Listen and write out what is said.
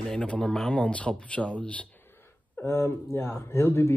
In een of ander maanlandschap of zo. Dus ja, heel dubieus.